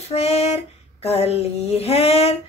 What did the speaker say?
Fair, curly hair.